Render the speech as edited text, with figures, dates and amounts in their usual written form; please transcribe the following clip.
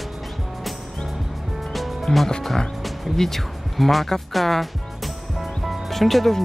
Маковка. Идите. Маковка. Почему тебя должен